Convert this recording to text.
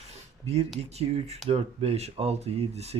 1, 2, 3, 4, 5, 6, 7, 8.